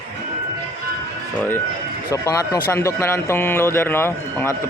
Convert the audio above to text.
So pangatlong sandok na lang tong loader, no? Pangatlo.